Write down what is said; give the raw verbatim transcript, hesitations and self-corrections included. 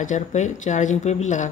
Charger पे charging पे भी लगा।